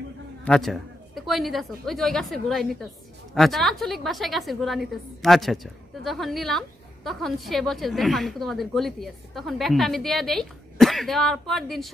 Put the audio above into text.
আচ্ছা। তো কই নিতেছ? ওই যে ওই গাছের গোড়ায় নিতেছি। আচ্ছা। তার আঞ্চলিক ভাষায় গাছের গোড়া নিতেছি। আচ্ছা আচ্ছা। তো যখন নিলাম তখন সে বলছে দেখো আমি তোমাদের গলিতে আছি। তখন ব্যাগটা আমি দিয়ে দেই। দেওয়ার পর দিন।